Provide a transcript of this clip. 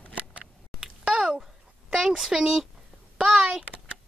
Oh, thanks, Finny. Bye.